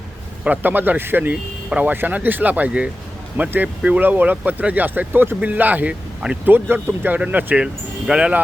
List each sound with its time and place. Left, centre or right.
0.4 s speech: right
7.6 s speech: centre